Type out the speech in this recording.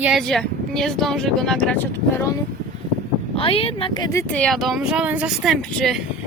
Jedzie. Nie zdążę go nagrać od peronu. A jednak Edyty jadą, żaden zastępczy.